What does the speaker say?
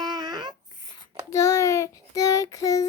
Dur, dur kız.